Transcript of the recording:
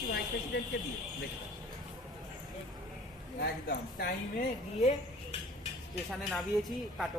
Vice প্রেসিডেন্টকে দিয়ে দেখে একদম টাইমে গিয়ে স্টেশনে নামিয়েছি। কাটো।